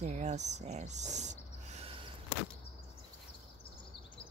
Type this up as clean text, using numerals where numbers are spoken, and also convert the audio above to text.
Roses.